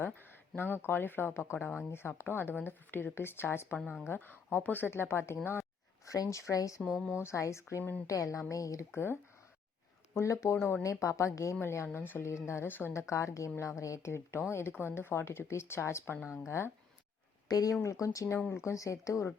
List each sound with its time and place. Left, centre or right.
0.0 s speech: left
10.2 s speech: left
17.5 s speech: left